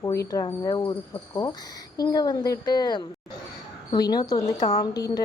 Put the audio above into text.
போயிடுறாங்க ஒரு பக்கம். இங்கே வந்துட்டு வினோத் வந்து காமெடின்ற.